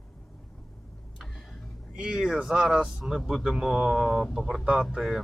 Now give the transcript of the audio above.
І зараз ми будемо повертати.